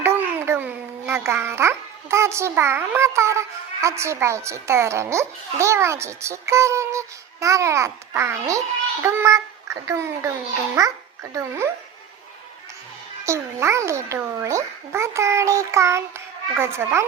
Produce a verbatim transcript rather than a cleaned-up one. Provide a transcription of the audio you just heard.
डुम डुम नगारा, दाजीबा म्हातारा, आजीबाईची तरणी, देवाजीची करणी, नारळात पाणी, डुमाक डुम डुम डुमाक डुम. इवलाले डोळे, भदाडे कान, गजोबा.